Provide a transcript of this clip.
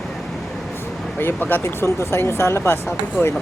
Ay, yung paghatid sundo sa inyo sa labas, sabi ko, eh,